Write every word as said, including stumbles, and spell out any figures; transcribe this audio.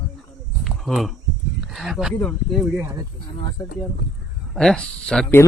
હમ. તો કીધું તે વિડીયો હેડે જ. આનો અસર. હે સર, પેલું.